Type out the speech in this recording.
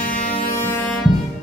(no speech)